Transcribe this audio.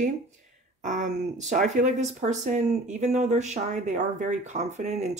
So I feel like this person, even though they're shy, they are very confident in